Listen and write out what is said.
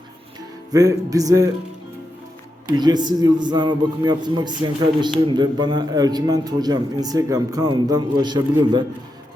Ve bize ücretsiz yıldızname bakımı yaptırmak isteyen kardeşlerim de bana Ercüment Hocam Instagram kanalından ulaşabilirler.